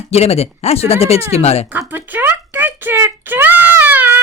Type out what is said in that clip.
Giremedi. Ha, şuradan tepeye çıkayım bari. Kapı çok küçük, çok.